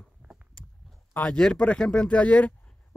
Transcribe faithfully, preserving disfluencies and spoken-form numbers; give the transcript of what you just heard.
Ayer, por ejemplo, anteayer,